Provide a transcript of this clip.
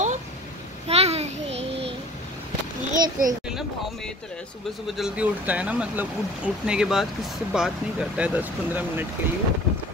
ना भाव में ये तरह है, सुबह सुबह जल्दी उठता है ना, मतलब उठने के बाद किसी से बात नहीं करता है 10-15 मिनट के लिए।